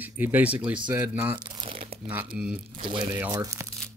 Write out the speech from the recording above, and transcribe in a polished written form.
He basically said not in the way they are.